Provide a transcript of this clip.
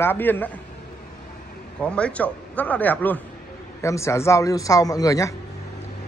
Lá biên đấy. Có mấy chậu rất là đẹp luôn. Em sẽ giao lưu sau mọi người nhé.